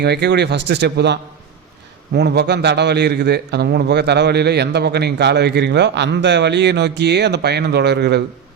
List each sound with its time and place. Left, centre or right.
0.0 s a man's voice: right